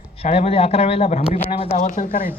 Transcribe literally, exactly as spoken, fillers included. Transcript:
शाळेमध्ये अकरा वेळेला भ्रामरी प्राणायामाचं आवर्तन करायचं.